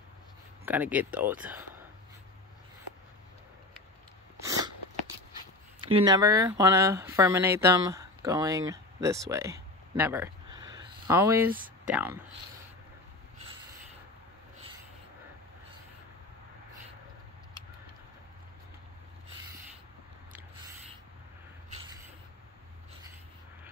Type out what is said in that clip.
Gotta get those. You never want to furminate them going this way. Never. Always down.